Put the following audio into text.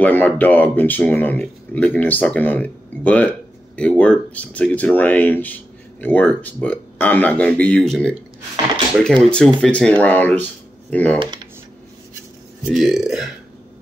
Like my dog been chewing on it, licking and sucking on it. But it works. I took it to the range. It works, but I'm not going to be using it. But it came with two 15 rounders, you know. Yeah.